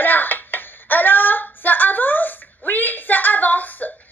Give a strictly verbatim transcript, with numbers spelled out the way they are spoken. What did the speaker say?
Voilà. Alors, ça avance? Oui, ça avance.